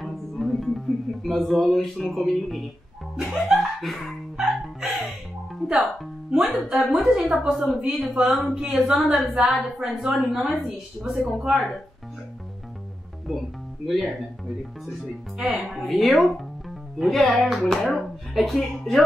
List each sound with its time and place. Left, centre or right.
0.0 s music: centre
2.1 s speech: centre
6.5 s speech: centre
7.5 s a woman's voice: centre
8.0 s speech: centre
13.8 s speech: centre
15.3 s speech: centre